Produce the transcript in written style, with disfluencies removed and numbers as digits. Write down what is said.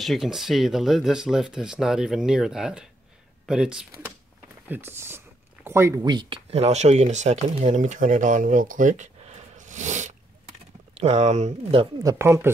As you can see, this lift is not even near that, but it's quite weak, and I'll show you in a second here. Let me turn it on real quick. The pump is